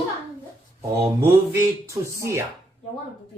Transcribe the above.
A movie to see야. 영화는 movie.